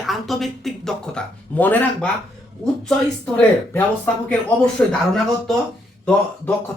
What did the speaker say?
আন্তঃব্যক্তিক দক্ষতা। মনে রাখবা, উচ্চ স্তরের ব্যবস্থাপকের অবশ্যই ধারণাগত দক্ষতা।